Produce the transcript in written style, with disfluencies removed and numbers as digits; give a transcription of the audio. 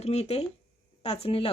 मी इथे टाचणी लावते.